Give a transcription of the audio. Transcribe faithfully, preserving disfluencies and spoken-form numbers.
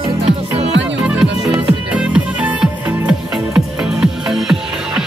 Они вот это что они сидят.